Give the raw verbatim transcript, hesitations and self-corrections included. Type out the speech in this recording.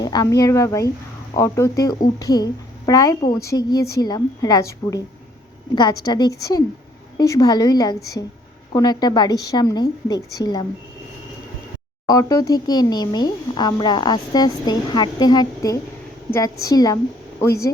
আমি আর বাবাই অটোতে উঠে প্রায় পৌঁছে গিয়েছিলাম রাজপুরে। গাছটা দেখছেন, বেশ ভালোই লাগছে। কোনো একটা বাড়ির সামনে দেখছিলাম। অটো থেকে নেমে আমরা আস্তে আস্তে হাঁটতে হাঁটতে যাচ্ছিলাম ওই যে।